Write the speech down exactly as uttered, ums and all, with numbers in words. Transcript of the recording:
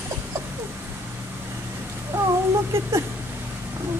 Oh, look at the... Oh.